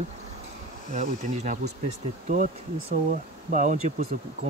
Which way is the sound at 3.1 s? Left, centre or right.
Right.